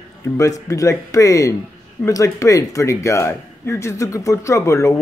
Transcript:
You must be like Pain. You must like Pain, funny guy. You're just looking for trouble or